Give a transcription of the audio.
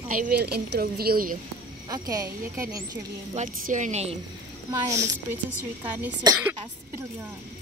I will interview you. Okay, you can interview me. What's your name? My name is Princess Rikani Sir Espilion.